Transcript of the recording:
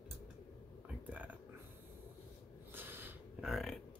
Like that. All right.